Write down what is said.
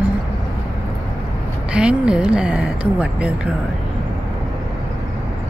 Tháng nữa là thu hoạch được rồi.